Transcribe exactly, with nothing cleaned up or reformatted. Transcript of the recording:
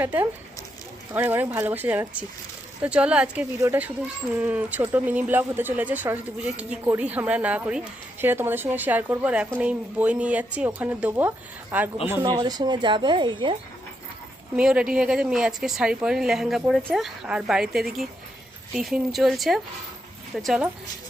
সাথে অনেক অনেক ভালোবাসা জানাচ্ছি। তো চলো, আজকে ভিডিওটা শুধু ছোট মিনি ব্লগ হতে চলেছে। সরস্বতী পুজোয় কী কী করি আমরা না করি সেটা তোমাদের সঙ্গে শেয়ার করবো। আর এখন এই বই নিয়ে যাচ্ছি, ওখানে দেবো। আর গোপুসোনা আমাদের সঙ্গে যাবে। এই যে মেয়েও রেডি হয়ে গেছে। মেয়ে আজকে শাড়ি পরেনি, লেহেঙ্গা পরেছে। আর বাড়িতে এদিকে টিফিন চলছে। তো চলো।